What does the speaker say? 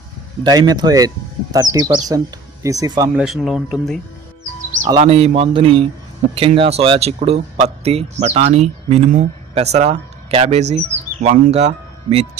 డైమెథోయేట్ 30% EC ఫార్ములేషన్లో ఉంటుంది. అలానే ఈ మందుని ముఖ్యంగా సోయా చిక్కుడు, పత్తి, బఠానీ, మినుము, పెసర, క్యాబేజీ, వంగ, మిర్చి.